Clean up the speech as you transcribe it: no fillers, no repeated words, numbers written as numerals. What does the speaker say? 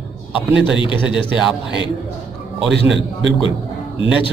अपने तरीके से जैसे आप हैं, ओरिजिनल, बिल्कुल नेचुरल।